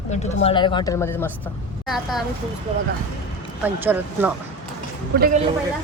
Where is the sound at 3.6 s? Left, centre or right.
Centre.